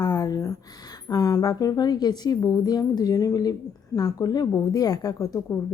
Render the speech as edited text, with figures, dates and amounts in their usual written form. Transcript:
আর বাপের বাড়ি গেছি, বৌদি আমি দুজনে মিলে না করলে বৌদি একা কত করবে।